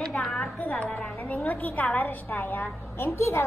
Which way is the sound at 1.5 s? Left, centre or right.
Left.